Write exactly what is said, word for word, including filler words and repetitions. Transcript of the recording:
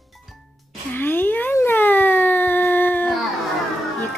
Hi, love. You